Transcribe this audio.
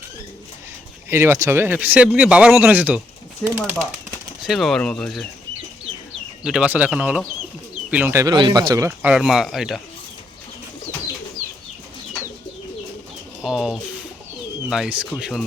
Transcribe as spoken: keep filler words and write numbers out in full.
এরই বাচ্চা হবে। সে কি বাবার মতন হয়েছে তো? সেম আর বা। সে বাবার মতো হয়েছে। দুইটা বাচ্চা দেখানো হলো, পিলং টাইপের ওই বাচ্চাগুলো। আর আর মা এটা। ও নাইস, খুব সুন্দর।